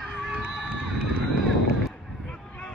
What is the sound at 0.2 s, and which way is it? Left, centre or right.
Run, centre.